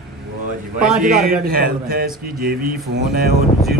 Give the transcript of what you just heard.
वाह जी। 5,000 रुपया discount में। हेल्थ है इसकी, जेवी फोन है और।